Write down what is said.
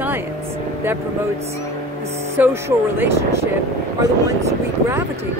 Science that promotes the social relationship are the ones we gravitate.